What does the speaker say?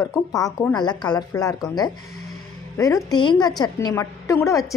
இருக்கும், பார்க்கவும் நல்லா கலர்ஃபுல்லாக இருக்குங்க. வெறும் தேங்காய் சட்னி மட்டும் கூட வச்சு.